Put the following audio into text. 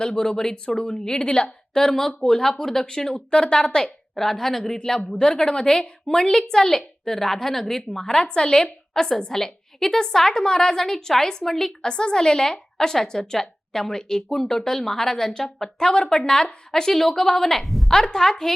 बरोबरीत सोडवून लीड दिला तर मग कोल्हापूर दक्षिण उत्तर तारतय. राधानगरीतल्या भुदरगडमध्ये मंडलिक चालले तर राधानगरीत महाराज चालले असं झालंय. इथं 60 महाराज आणि 40 मंडलिक असं झालेलं आहे अशा चर्चा. त्यामुळे एकूण टोटल महाराजांच्या पथ्यावर पडणार अशी लोकभावना आहे. अर्थात हे.